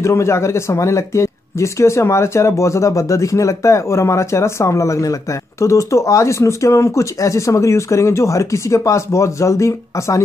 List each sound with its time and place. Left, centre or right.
0.0 s speech: left